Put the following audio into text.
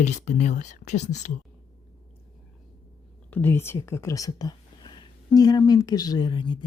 Спинилася, чесне слово. Подивіться, яка красота. Ні граминки жира ніде.